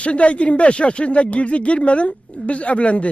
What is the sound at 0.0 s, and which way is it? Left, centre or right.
Speech, left.